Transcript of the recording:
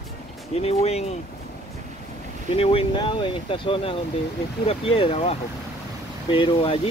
Tiene buen nado en esta zona donde es pura piedra abajo, pero allí.